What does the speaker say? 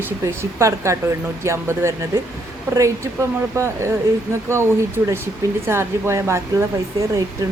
Ship അടക്കാട്ടോ 850 വരുന്നത്. അപ്പോൾ rate ഇപ്പോൾ നമ്മളിപ്പോൾ നിങ്ങൾക്ക് ഊഹിച്ചൂടെ, ഷിപ്പിന്റെ ചാർജ് പോയാൽ ബാക്കിയുള്ള പൈസ റേറ്റ്.